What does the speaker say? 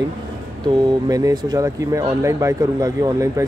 तो मैंने सोचा था कि मैं ऑनलाइन बाय करूँगा कि ऑनलाइन प्राइस।